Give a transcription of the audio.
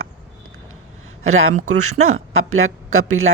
रामकृष्ण आपल्या कपिला.